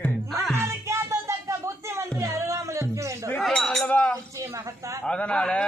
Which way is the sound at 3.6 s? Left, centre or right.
Centre.